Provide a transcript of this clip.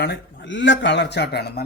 നല്ല കളർ ചാർട്ടാണ്.